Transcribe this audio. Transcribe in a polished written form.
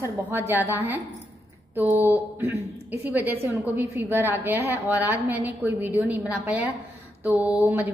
बहुत ज़्यादा हैं, तो इसी वजह से उनको भी फीवर आ गया है। और आज मैंने कोई वीडियो नहीं बना पाया, तो।